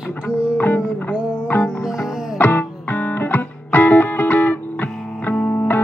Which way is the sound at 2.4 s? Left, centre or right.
Left.